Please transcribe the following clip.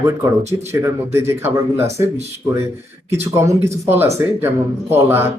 Avoid করা উচিত। সেটার মধ্যে যে খাবারগুলো আছে, বিশেষ করে কিছু কমন কিছু ফল আছে, যেমন কলা,